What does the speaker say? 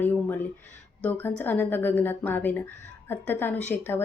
उमलली. दोघांचा आनंद गगनात मावेना. आत्ता तानू शेतावर.